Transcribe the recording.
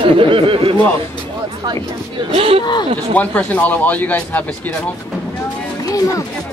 Who else? Just one person, all you guys have mesquite at home?